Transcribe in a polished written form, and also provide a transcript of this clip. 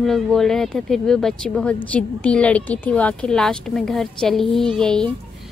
लोग बोल रहे थे, फिर भी बच्ची बहुत जिद्दी लड़की थी, वो आखिर लास्ट में घर चली ही गई।